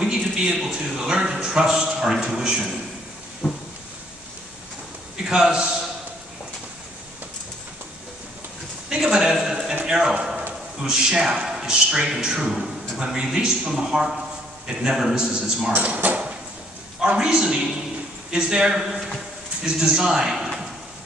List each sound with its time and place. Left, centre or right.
0.0 s a man's voice: centre
3.4 s a sound: centre
5.2 s a man's voice: centre
8.8 s a sound: centre
9.8 s a man's voice: centre
15.7 s speech: right
17.0 s a man's voice: centre
18.8 s a sound: centre
19.6 s a man's voice: centre